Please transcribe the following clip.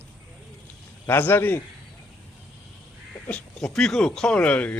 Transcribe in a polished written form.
Rajaring. Kopi ko khona.